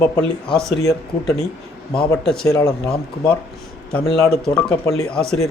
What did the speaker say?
பள்ளி ஆசிரியர் கூட்டணி மாவட்ட செயலாளர் ராம்குமார், தமிழ்நாடு தொடக்கப்பள்ளி ஆசிரியர்.